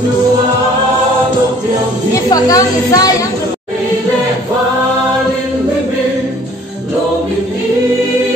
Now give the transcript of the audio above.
I fak ang, i zai ang.